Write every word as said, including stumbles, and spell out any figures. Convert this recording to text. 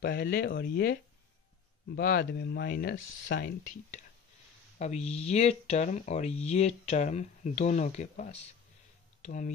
पहले और ये बाद में, minus sine theta. अब ये टर्म और ये टर्म दोनों के पास, तो हम।